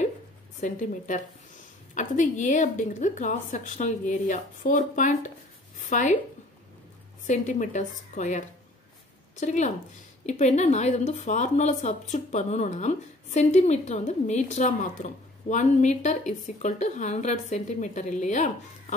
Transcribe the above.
Centimetre. அடுத்தது ஏ அப்படிங்கிறது cross sectional area 4.5 centimetre square. சரிங்களா? இப்போ என்னன்னா இது வந்து ஃபார்முலா சப்ஸ்டியூட் பண்ணணும்னா சென்டிமீட்டரை வந்து மீட்டராக மாற்றுறோம். 1 metre is equal to 100 centimetre இல்லையா?